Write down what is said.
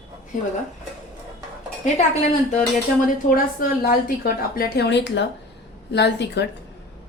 हे बघा, हे टाकल्यानंतर याच्यामध्ये थोडंसं लाल तिखट, आपल्या ठेवणीतलं लाल तिखट.